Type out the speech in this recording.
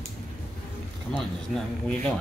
Come on, there's nothing. What are you doing?